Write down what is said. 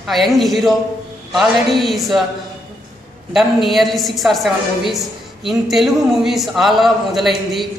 A young hero already is done nearly 6 or 7 movies. In Telugu movies, Ala Modalaindi.